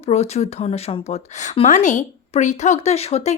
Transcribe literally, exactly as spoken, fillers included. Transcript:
প্রচুর ধনসম্পদ, মানে পৃথক দেশ হতে।